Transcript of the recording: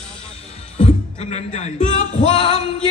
กำนันใหญ่ เพื่อความ